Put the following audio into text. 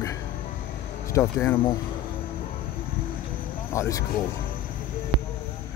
Stuffed animal. Oh, this is cool.